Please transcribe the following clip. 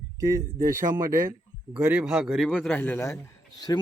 की देशामध्ये गरीब हा गरीबच राहिलेला आहे. श्रीमंत.